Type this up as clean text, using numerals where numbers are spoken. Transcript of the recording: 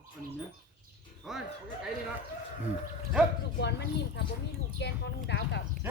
อันนี้นะ เฮ้ยเอาไกลๆนี่ละ ลูกบอลมันนิ่มค่ะบ่มีลูกแกนของน้องดาวกับ